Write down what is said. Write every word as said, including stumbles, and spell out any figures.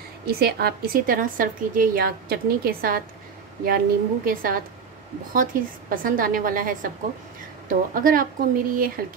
इसे आप इसी तरह सर्व कीजिए या चटनी के साथ या नींबू के साथ, बहुत ही पसंद आने वाला है सबको। तो अगर आपको मेरी ये हल्की।